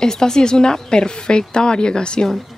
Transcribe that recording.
Esta sí es una perfecta variegación.